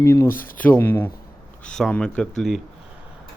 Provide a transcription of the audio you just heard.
Мінус в цьому саме котлі.